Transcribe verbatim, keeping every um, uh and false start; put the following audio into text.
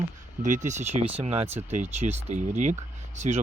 дві тисячі вісімнадцятий чистий рік, свіжо.